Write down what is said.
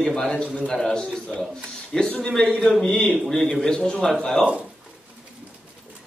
말해주는가를 알 수 있어요. 예수님의 이름이 우리에게 왜 소중할까요?